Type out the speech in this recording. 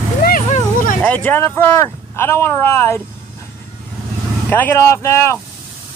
You might want to hold on. Hey, Jennifer, I don't want to ride. Can I get off now?